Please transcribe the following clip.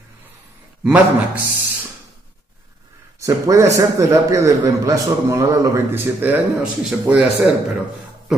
Mad Max. ¿Se puede hacer terapia de reemplazo hormonal a los 27 años? Sí, se puede hacer, pero los